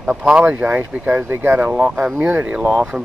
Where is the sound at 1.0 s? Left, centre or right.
Right.